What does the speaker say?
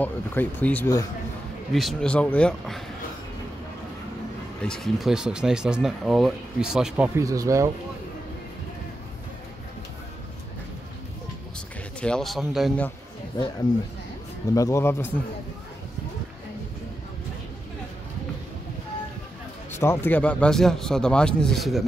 We'd be quite pleased with the recent result there. Ice cream place looks nice, doesn't it? Oh look, wee slush puppies as well. Looks like a hotel or something down there, right in the middle of everything. Starting to get a bit busier, so I'd imagine, as I said, at